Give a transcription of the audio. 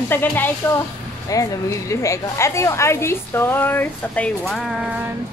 Ang tagal na Aiko. Ayan, bumibili si Aiko. Ito yung RJ Store sa Taiwan.